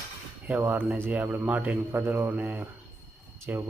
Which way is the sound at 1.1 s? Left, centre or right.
Right.